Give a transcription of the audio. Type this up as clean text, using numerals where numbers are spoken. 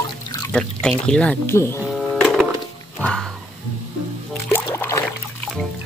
Truk tangki lagi. Wow.